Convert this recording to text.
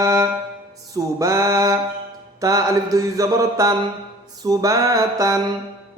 সুবা, তা আলিফ দুই জবর তান, সুবাতান।